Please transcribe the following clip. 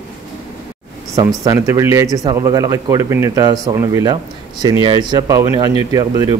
സംസ്ഥാനത്ത് വെള്ളിയാഴ്ച സർവകാല റെക്കോർഡ് പിന്നിട്ട സ്വർണ്ണവില ശനിയാഴ്ച പവന് 560 രൂപ.